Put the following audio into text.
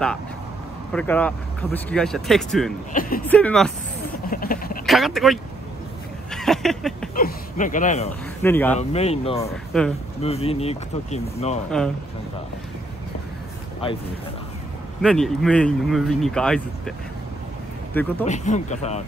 た。これから株式会社テクトゥーン攻めます。かかってこい。なんかないの？何が？メインのムービーに行く時の、なんか合図みたいな。何？メインのムービーに行く合図ってどういうこと？なんかさ。